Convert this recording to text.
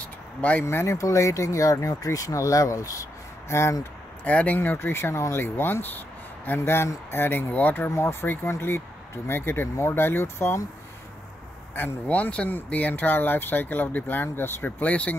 By manipulating your nutritional levels and adding nutrition only once and then adding water more frequently to make it in more dilute form, and once in the entire life cycle of the plant just replacing